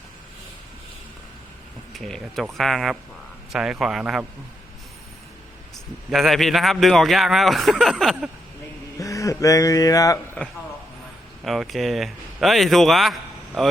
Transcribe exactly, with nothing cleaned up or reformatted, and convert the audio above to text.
โอเค กระจกข้างครับ ซ้ายขวานะครับ อย่าใส่ผิดนะครับ ดึงออกยากนะครับ เล็งดีๆนะครับ โอเค เฮ้ย ถูกเหรอ